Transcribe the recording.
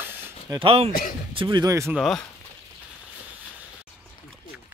네, 다음 집으로 이동하겠습니다.